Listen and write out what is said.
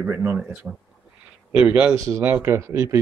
Written on it, this one. Here we go. This is an Alca EP.